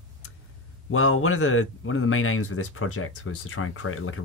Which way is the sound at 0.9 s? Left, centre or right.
Left.